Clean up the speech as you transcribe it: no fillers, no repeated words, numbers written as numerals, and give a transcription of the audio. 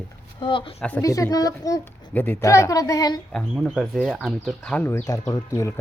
হ। আচ্ছা, বিষয়টা হলো গেদি। ট্রাই করে দেখেন। এখন মনে কর যে আমি তোর খালু হই, তারপরে তুই।